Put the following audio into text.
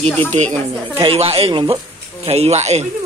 Iki titik ngono. Gawe iwake lho, Mbok. Gawe iwake.